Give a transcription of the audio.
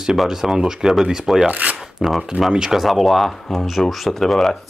Báť, že sa vám doškriabe displej a keď mamička zavolá, že už sa treba vrátiť.